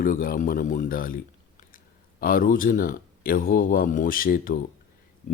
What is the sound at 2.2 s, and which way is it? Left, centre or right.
Speech, left.